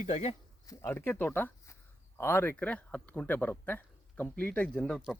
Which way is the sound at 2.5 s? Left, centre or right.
Left.